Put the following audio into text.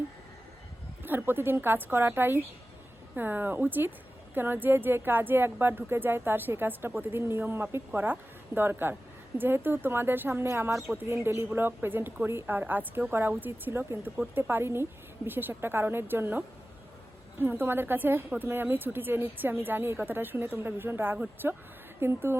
আর প্রতিদিন কাজ করাটাই উচিত, কেন যে যে কাজে একবার ঢুকে যায় তার সেই কাজটা প্রতিদিন নিয়ম মাফিক করা দরকার। যেহেতু তোমাদের সামনে আমার প্রতিদিন daily blog present করি, আর আজকেও করা উচিত ছিল কিন্তু করতে পারিনি বিশেষ একটা কারণের জন্য। তোমাদের কাছে প্রথমে আমি ছুটি চেয়ে নিচ্ছি। আমি জানি এই কথাটা শুনে তোমরা ভীষণ রাগ হচ্ছ, কিন্তু।